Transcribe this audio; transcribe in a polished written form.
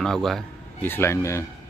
बना हुआ है। इस लाइन में।